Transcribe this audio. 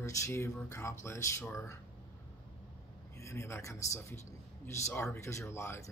Achieve or accomplish or any of that kind of stuff. You just are because you're alive.